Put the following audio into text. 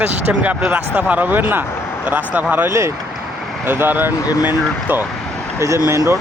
সিস্টেমকে আপনি রাস্তা পার হবেন না, রাস্তা পার হইলে ধরেন এই মেন রোড, তো এই যে মেন রোড।